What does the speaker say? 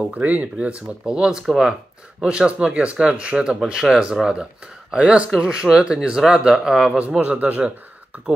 Украине, привет всем от Полонского. Ну, сейчас многие скажут, что это большая зрада. А я скажу, что это не зрада, а, возможно, даже какого